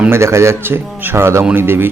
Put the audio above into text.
সামনে দেখা যাচ্ছে সারদামণি দেবীর।